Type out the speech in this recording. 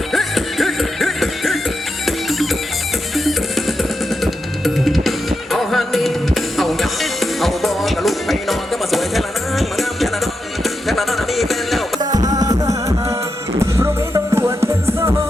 เอาฮันนี่เอาหยังเอาบอกะลูกไปนอนก็มาสวยแท้ละนางมางามแท้ละน้องแท้ละน้องมีแฟนแล้ว พรุ่งนี้ต้องบวชเป็นส